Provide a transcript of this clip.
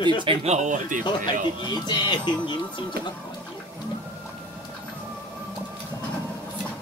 碟整好啊，碟係碟嘢啫，染磚做乜鬼嘢？